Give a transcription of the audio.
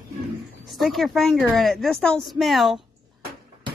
Stick your finger in it. Just don't smell.